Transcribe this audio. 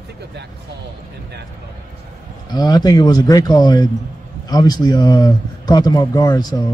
Think of that call in that moment? I think it was a great call. It obviously caught them off guard, so.